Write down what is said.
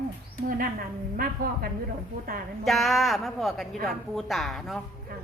มื้อนั้นนั่นมาพ้อกันอยู่ดอนปู่ตาแม่นบ่ จ้า มาพ้อกันอยู่ดอนปู่ตาเนาะ ค่ะ